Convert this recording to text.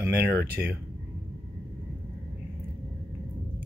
A minute or two.